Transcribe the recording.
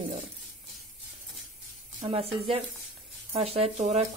Ama sizler haşlayıp doğrayıp.